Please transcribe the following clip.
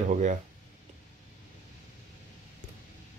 हो गया।